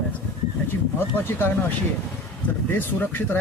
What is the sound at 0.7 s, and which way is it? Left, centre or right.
Speech, left.